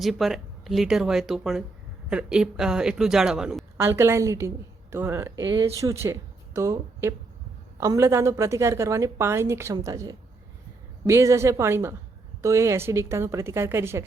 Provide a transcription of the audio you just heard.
પર લીટર હોય તો પણ એ એટલું જાળવવાનું. આલ્કલાઇનિટી તો એ શું છે? તો એ અમ્લતાનો પ્રતિકાર કરવાની પાણીની ક્ષમતા છે. બેઝ હશે પાણીમાં તો એ એસિડિકતાનો પ્રતિકાર કરી શકશે.